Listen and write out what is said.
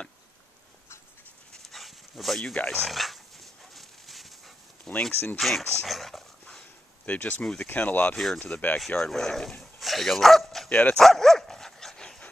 What about you guys? Lynx and Jinx. They've just moved the kennel out here into the backyard where they got a little, yeah, that's it.